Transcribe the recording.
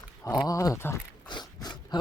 아, 좋다.